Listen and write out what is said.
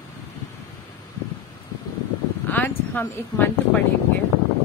आज हम एक मंत्र पढ़ेंगे।